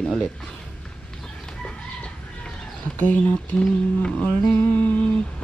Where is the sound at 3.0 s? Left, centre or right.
Left.